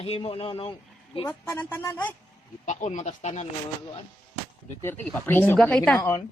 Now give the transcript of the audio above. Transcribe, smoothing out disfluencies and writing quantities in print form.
Himo no nung Kurat tanan-tanan oy. Gipaon matas tanan nga mga kuan. Duterte gipapriso. Bungga kay ta. Hinoon.